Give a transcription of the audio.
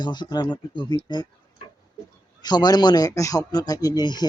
করার মতো তৌফিক দেয়। সবার মনে একটা স্বপ্ন থাকে যে সে।